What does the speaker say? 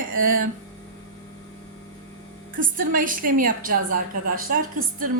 Kıstırma işlemi yapacağız arkadaşlar. Kıstırma.